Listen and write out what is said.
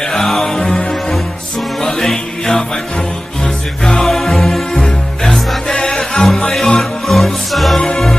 Sua lenha vai produzir cal. Desta terra maior produção.